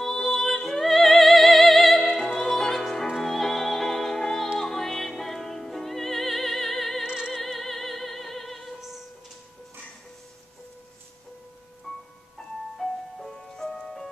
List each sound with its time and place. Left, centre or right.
0.0 s music: centre
0.4 s opera: centre
4.6 s music: centre
7.1 s music: centre
7.3 s music: centre
11.9 s music: centre